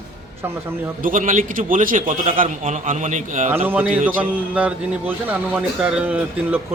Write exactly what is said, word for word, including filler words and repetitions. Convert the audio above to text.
সামনাসামনি হবে। দোকান মালিক কিছু বলেছে কত টাকার অনু- আনুমানিক আহ, তার ক্ষতি আনুমানিক হয়েছে? দোকানদার যিনি বলছেন, আনুমানিক তার আহ, তিন লক্ষ।